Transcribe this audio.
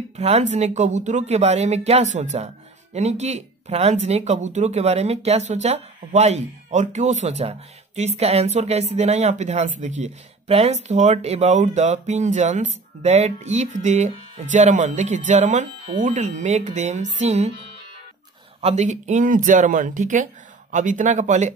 Franz ने कबूतरों के बारे में क्या सोचा, यानी कि फ्रांज ने कबूतरों के बारे में क्या सोचा, वाई और क्यों सोचा। तो इसका आंसर कैसे देना है यहाँ पे ध्यान से देखिए। Franz thought about the pigeons that if they German, देखिए German would make them sing. अब देखिए इन जर्मन, ठीक है, अब इतना का पहले।